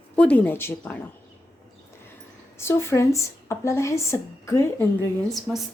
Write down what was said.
पुदिन्याची पानं. So friends, आपल्याला हे सगळे इन्ग्रेडियंट्स मस्त.